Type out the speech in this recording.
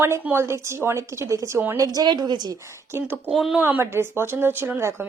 অনেক মল দেখছি, অনেক কিছু দেখেছি, অনেক জায়গায় ঢুকেছি, কিন্তু কোনো আমার ড্রেস পছন্দ হচ্ছিল না। দেখো।